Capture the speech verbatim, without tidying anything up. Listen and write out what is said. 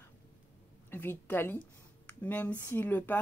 Vitali, même si le